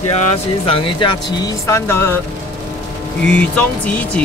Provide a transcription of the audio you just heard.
家欣赏一下旗山的雨中集景。